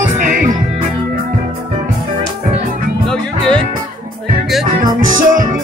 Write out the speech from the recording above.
Me. No, you're good. No, you're good. I'm sure.